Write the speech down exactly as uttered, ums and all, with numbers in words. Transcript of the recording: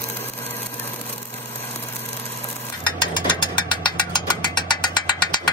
(no speech)